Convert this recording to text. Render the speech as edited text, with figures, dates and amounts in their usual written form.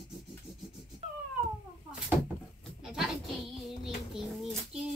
I talking to you.